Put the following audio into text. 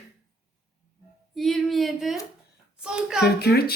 27. Son kartım. 43.